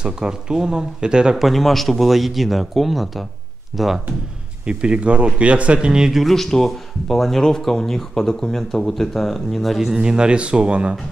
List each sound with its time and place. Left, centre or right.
0.0 s speech: centre
1.3 s speech: centre
4.6 s speech: centre
6.2 s speech: centre